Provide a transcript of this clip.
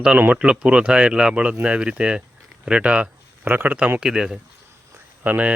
પોતાનો મતલબ પૂરો થાય એટલે આ બળદને આવી રીતે રેઢા રખડતા મૂકી દે છે અને.